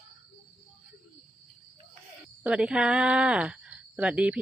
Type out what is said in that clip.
สวัสดีค่ะ สวัสดีพี่